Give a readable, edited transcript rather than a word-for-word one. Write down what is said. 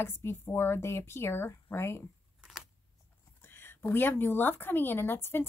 Before they appear, right? But we have new love coming in, and that's fantastic.